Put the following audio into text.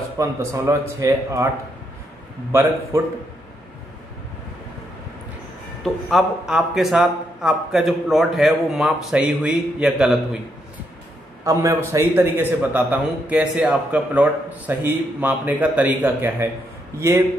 55.68 वर्ग फुट। तो अब आपके साथ आपका जो प्लॉट है वो माप सही हुई या गलत हुई, अब मैं सही तरीके से बताता हूँ कैसे आपका प्लॉट सही मापने का तरीका क्या है। ये।